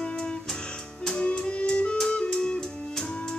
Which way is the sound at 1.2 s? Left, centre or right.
Left.